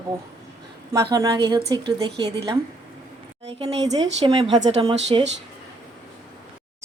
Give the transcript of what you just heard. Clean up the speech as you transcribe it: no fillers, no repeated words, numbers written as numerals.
মাখানোর আগে হচ্ছে একটু দেখিয়ে দিলাম। এখানে এই যে সেমাই ভাজাটা আমার শেষ।